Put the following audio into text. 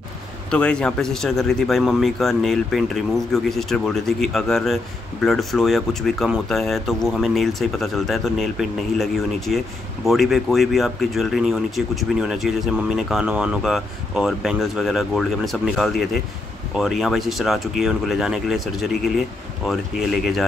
तो गाइज़ यहाँ पे सिस्टर कर रही थी भाई मम्मी का nail paint remove, क्योंकि सिस्टर बोल रही थी कि अगर ब्लड फ्लो या कुछ भी कम होता है तो वो हमें नेल से ही पता चलता है, तो नेल पेंट नहीं लगी होनी चाहिए। बॉडी पे कोई भी आपकी ज्वेलरी नहीं होनी चाहिए, कुछ भी नहीं होना चाहिए। जैसे मम्मी ने कानों वानों का और बैंगल्स वगैरह गोल्ड के अपने सब निकाल दिए थे। और यहाँ भाई सिस्टर आ चुकी है उनको ले जाने के लिए सर्जरी के लिए, और ये लेके जा।